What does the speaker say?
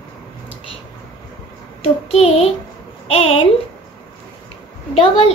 तो KNEE।